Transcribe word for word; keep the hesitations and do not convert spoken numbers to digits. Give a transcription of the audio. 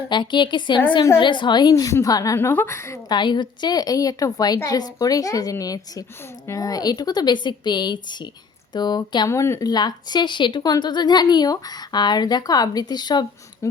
একে একে same same dress হয়নি বানানো, তাই হচ্ছে এই একটা হোয়াইট ড্রেস পরেই সেজে নিয়েছি। এটুকু তো বেসিক পেয়েইছি, তো কেমন লাগছে সেটুকু অন্তত জানিও। আর দেখো আবৃত্তির সব।